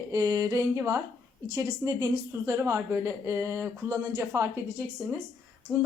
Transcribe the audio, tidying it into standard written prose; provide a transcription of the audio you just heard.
Rengi var. İçerisinde deniz tuzları var, böyle kullanınca fark edeceksiniz. Bunda